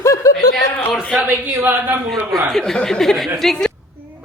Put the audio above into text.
எல்லாரும் ஒரு சபைக்கு இவ தான் கூட போறாங்க.